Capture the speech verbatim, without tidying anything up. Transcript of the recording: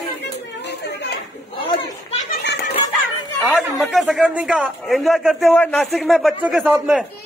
आज आज मकर संक्रांति का एंजॉय करते हुए नासिक में बच्चों के साथ में।